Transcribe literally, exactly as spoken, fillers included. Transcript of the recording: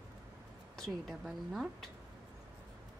Three double knot.